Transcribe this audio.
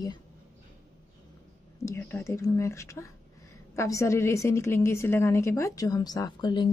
ये हटा दे रही हूँ मैं एक्स्ट्रा। काफ़ी सारे रेशे निकलेंगे इसे लगाने के बाद, जो हम साफ कर लेंगे।